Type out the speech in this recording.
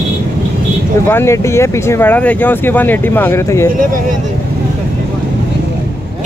180 है, पीछे बैठा देखे उसकी 180 मांग रहे थे ये।